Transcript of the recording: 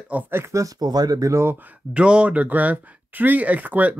Of x's provided below, draw the graph 3x squared.